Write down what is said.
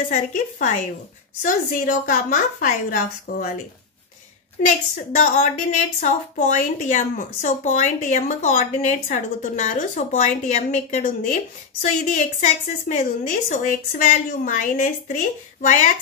సరికి 5. సో 0, 5 రాసుకోవాలి. Next the ordinates of point M. So point M coordinates అడుగుతున్నారు. So point ఎం ఇక్కడ ఉంది. సో ఇది ఎక్స్ యాక్సిస్ మీద ఉంది. So x value -3, y.